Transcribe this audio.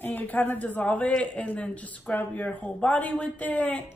And you kind of dissolve it and then just scrub your whole body with it.